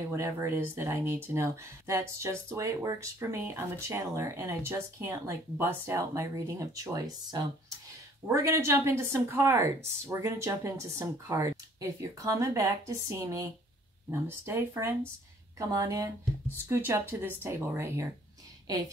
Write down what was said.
Whatever it is that I need to know. That's just the way it works for me. I'm a channeler and I just can't like bust out my reading of choice. So we're going to jump into some cards. We're going to jump into some cards. If you're coming back to see me, namaste, friends. Come on in, scooch up to this table right here. If